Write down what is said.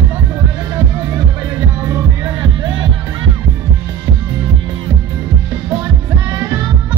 สวยนะครับร่วมสนุกกันไปยาวๆตรงนี้แล้วกันเด้อ